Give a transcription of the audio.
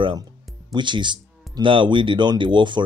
am, which is now wey they don dey work for.